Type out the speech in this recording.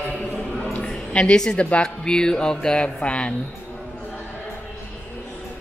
And this is the back view of the van.